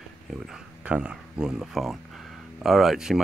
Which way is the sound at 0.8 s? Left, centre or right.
Centre.